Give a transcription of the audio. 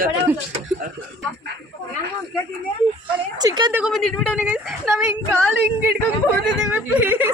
Chicken ತಗೊಂಡ್ಬಂದು ಇಟ್ಬಿಟ್ಟವನಿಗೆ. ನಾವ್ ಹಿಂಗ್ ಕಾಲು ಹಿಂಗ್ ಇಟ್ಕೊಂಡು ಹೋಗಿದ್ದೇವೆ. ಪ್ಲೀಸ್.